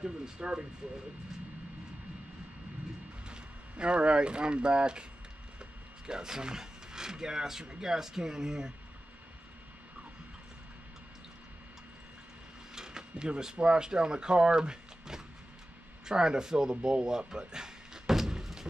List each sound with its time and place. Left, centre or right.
0.0 s speech: right
3.3 s speech: right
6.0 s speech: centre
12.7 s a sound: centre
13.6 s speech: right